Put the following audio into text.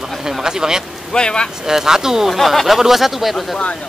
Makasih Bang ya. Dua ya, Pak? Satu semua. Berapa 21 bayar 21?